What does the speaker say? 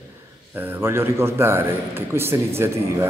Voglio ricordare che questa iniziativa